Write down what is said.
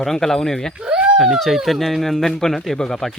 ढोरांका लावून येऊया. आणि चैतन्य आणि नंदन पण आहेत, हे बघा पाठी.